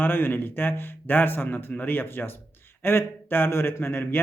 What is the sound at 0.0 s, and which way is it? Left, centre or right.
A man's voice, left.